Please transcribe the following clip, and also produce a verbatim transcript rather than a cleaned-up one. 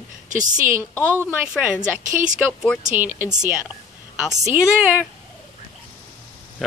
To seeing all of my friends at Kscope fourteen in Seattle. I'll see you there!